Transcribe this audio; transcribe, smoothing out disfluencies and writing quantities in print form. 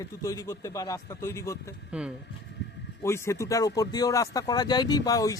সেতু তৈরি করতে বা রাস্তা তৈরি করতে। ওই সেতুটার ওপর দিয়েও রাস্তা করা যায়নি বা ওই।